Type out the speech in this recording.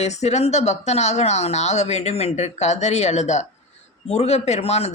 சிறந்த பக்தனாக நான் ஆக வேண்டும் என்று கதறி அழுதார். முருகப்பெருமான்.